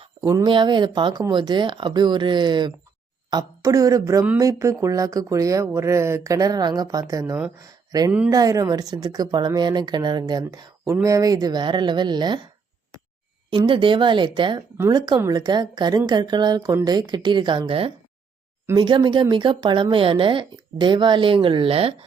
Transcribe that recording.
உண்மையாகவே அதை பார்க்கும்போது அப்படி ஒரு பிரமிப்புக்குள்ளாக்கக்கூடிய ஒரு கிணறு நாங்கள் பார்த்துருந்தோம். 2000 வருஷத்துக்கு பழமையான கிணறுங்க. உண்மையாகவே இது வேற லெவலில். இந்த தேவாலயத்தை முழுக்க முழுக்க கருங்கற்களால் கொண்டு கட்டியிருக்காங்க. மிக மிக மிக பழமையான தேவாலயங்களில்.